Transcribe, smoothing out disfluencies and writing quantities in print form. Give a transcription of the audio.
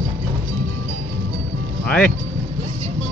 ไป